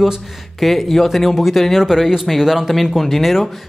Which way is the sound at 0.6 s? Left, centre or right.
Centre.